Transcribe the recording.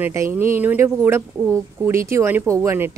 കേട്ടോ. ഇനി ഇനുവിന്റെ കൂടെ കൂടിയിട്ട് ഓന് പോവുകയാണ് കേട്ടോ.